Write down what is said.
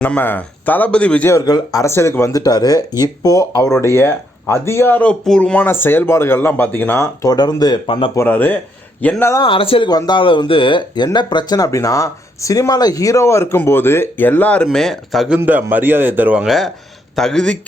நம்ம தளபதி விஜய் அவர்கள் அரசியலுக்கு வந்துட்டார். இப்போது அவருடைய அதிகாரப்பூர்வமான செயல்பாடுகள்லாம் பார்த்தீங்கன்னா தொடர்ந்து பண்ண போகிறாரு. என்னதான் அரசியலுக்கு வந்தாலும் வந்து என்ன பிரச்சனை அப்படின்னா, சினிமாவில் ஹீரோவாக இருக்கும்போது எல்லாருமே தகுந்த மரியாதை தருவாங்க. தகுதிக்கு.